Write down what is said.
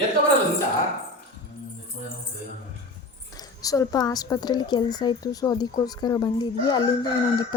ಸ್ವಲ್ಪ ಆಸ್ಪತ್ರೆಯಲ್ಲಿ ಕೆಲಸ ಇತ್ತು, ಸೊ ಅದಕ್ಕೋಸ್ಕರ ಬಂದಿದ್ವಿ. ಅಲ್ಲಿಂದ ಇನ್ನೊಂದು.